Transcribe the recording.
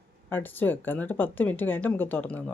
അടച്ച് വെക്കുക. എന്നിട്ട് 10 മിനിറ്റ് കഴിഞ്ഞിട്ട് നമുക്ക് തുറന്ന് നോക്കാം.